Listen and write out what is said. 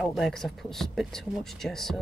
Out there because I've put a bit too much gesso.